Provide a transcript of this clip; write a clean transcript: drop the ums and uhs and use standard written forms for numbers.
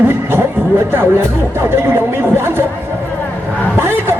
วิตของผัวเจ้าและลูกเจ้าจะอยู่อย่างมีความสุข ไปกับ